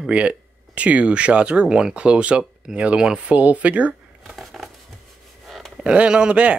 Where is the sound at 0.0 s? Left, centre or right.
Centre.